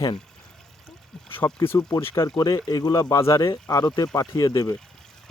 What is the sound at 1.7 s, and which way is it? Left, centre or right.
Speech, left.